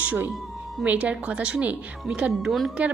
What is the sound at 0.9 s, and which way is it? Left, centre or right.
A woman's voice, right.